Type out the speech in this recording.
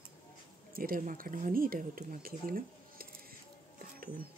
এটা মাখানো হয়নি, এটা একটু মাখিয়ে দিলাম। দারুণ।